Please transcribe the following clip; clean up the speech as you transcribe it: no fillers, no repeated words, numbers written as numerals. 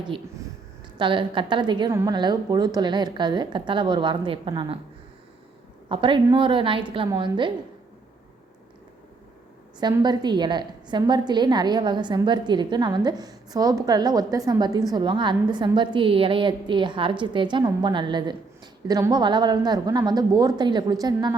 கத்தாழை தேய்க்கிறது ரொம்ப நல்லது. புழு தொல்லைலாம் இருக்காது. கத்தாழை ஒரு வாரம் தேய்ப்பேன் நான். அப்புறம் இன்னொரு ஞாயிற்றுக்கிழம வந்து செம்பருத்தி இலை. செம்பருத்திலே நிறைய வகை செம்பருத்தி இருக்குது. நான் வந்து சிவப்பு கலரில் ஒத்த செம்பருத்தின்னு சொல்லுவாங்க. அந்த செம்பருத்தி இலைய அரைச்சி தேய்ச்சா ரொம்ப நல்லது. இது ரொம்ப வளவளன்னு தான் இருக்கும். நம்ம வந்து போர் தண்ணியில் குளித்தா இன்னும்.